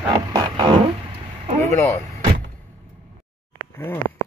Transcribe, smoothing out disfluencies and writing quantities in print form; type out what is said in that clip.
Moving on. Yeah.